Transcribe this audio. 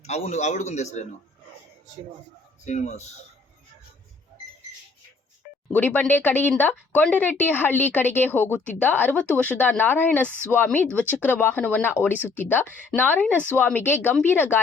ಅವನು ಆ ಹುಡುಗನ ಹೆಸರೇನು? ಶ್ರೀನಿವಾಸ್. ಗುಡಿಬಂಡೆ ಕಡೆಯಿಂದ ಕೊಂಡರೆಡ್ಡಿಹಳ್ಳಿ ಕಡೆಗೆ ಹೋಗುತ್ತಿದ್ದ 60 ವರ್ಷದ ನಾರಾಯಣಸ್ವಾಮಿ ದ್ವಿಚಕ್ರ ವಾಹನವನ್ನು ಓಡಿಸುತ್ತಿದ್ದ ನಾರಾಯಣಸ್ವಾಮಿಗೆ ಗಂಭೀರ.